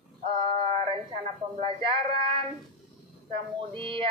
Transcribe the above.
rencana pembelajaran, kemudian.